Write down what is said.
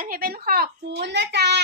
ที่เป็นขอบปูนนะจ้า